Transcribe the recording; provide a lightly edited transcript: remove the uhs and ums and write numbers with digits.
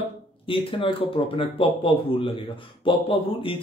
Ethanoic और propanoic, pop off rule लगेगा, pop off rule.